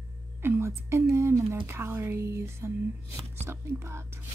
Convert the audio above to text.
And what's in them and their calories and stuff like that.